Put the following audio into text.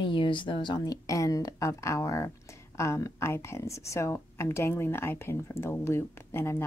Use those on the end of our eyepins. So I'm dangling the eye pin from the loop and I'm